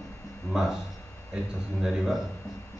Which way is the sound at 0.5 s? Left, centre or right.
Centre.